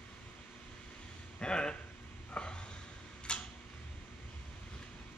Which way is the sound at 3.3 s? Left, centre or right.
Left.